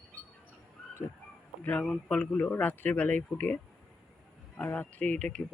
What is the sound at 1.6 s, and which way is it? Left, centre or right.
Speech, centre.